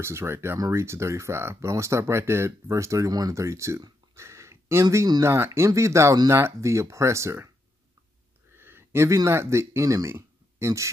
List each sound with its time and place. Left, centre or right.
0.0 s speech: right
3.1 s speech: right
3.3 s speech: right
4.1 s a sound: right
5.2 s speech: right
8.5 s speech: right